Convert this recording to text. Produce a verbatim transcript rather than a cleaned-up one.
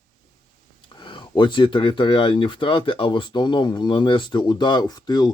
Оці територіальні втрати, а в основному нанести удар в тил.